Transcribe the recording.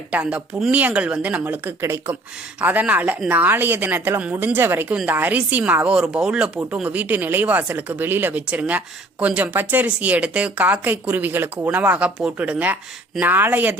அந்த புண்ணியங்கள் வந்து நம்மளுக்கு கிடைக்கும். அதனால் நாளைய தினத்தில் முடிஞ்ச வரைக்கும் இந்த அரிசி மாவை ஒரு பவுலில் போட்டு உங்கள் வீட்டு நிலைவாசலுக்கு வெளியில் வச்சிருங்க. கொஞ்சம் பச்சரிசியை எடுத்து காக்கை குருவிகளுக்கு உணவாக போட்டுடுங்க. நாளைய